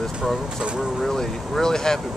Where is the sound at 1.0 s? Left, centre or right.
Centre.